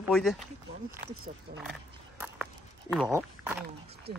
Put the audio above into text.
おいで。結構雨降ってきちゃったな。今？うん、降って。